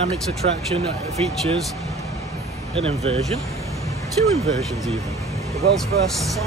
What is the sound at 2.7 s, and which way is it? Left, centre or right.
Speech, right.